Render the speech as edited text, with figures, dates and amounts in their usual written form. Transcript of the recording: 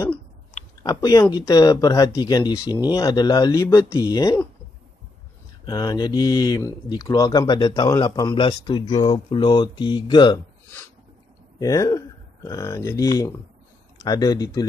Apa yang kita perhatikan di sini adalah Liberty. Jadi dikeluarkan pada tahun 1873. Ya. Jadi ada ditulis.